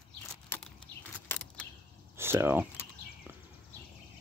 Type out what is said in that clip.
So.